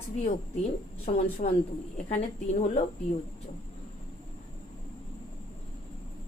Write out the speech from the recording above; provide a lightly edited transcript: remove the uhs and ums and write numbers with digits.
বিয়োগ 3 সমান সমান 2, এখানে 3 হলো বিয়োজ্য।